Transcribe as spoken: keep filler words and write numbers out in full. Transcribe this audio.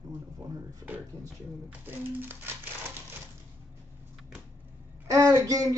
One of one hundred for the Hurricanes, Jamie McBain. And a game.